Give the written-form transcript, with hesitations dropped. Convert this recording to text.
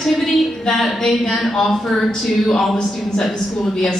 Activity that they then offer to all the students at the School of